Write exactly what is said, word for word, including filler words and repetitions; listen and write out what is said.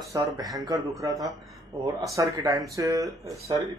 Sir भयंकर दुख रहा था और असर के टाइम से सर।